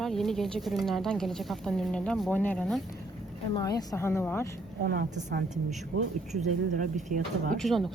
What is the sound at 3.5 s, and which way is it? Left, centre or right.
Speech, centre.